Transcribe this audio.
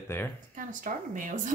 There. Kind of startled me. I was